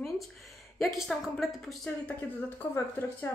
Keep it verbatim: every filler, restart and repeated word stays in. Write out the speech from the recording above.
Zmienić. Jakieś tam komplety pościeli takie dodatkowe, które chciałam.